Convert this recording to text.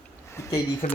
จิตใจดีขนาด